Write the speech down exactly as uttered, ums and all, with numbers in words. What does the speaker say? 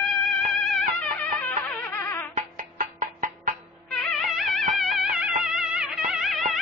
(no speech)